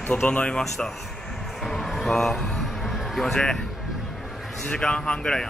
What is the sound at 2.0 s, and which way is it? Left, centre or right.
Music, centre.